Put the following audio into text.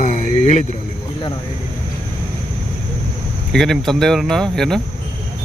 ಹೇಳಿದ್ರ ನೀವು? ಇಲ್ಲ, ನಾವು ಹೇಳಿಲ್ಲ. ಈಗ ನಿಮ್ಮ ತಂದೆಯವ್ರನ್ನ ಏನು?